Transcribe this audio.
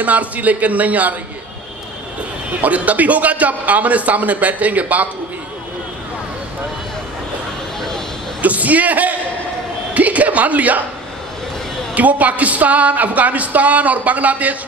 NRC लेकर नहीं आ रही है। और ये तभी होगा जब आमने सामने बैठेंगे, बात होगी। जो सीए है, ठीक है, मान लिया कि वो पाकिस्तान, अफगानिस्तान और बांग्लादेश।